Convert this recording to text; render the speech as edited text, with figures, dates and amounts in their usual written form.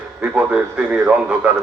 বিপদের তিমির অন্ধকার।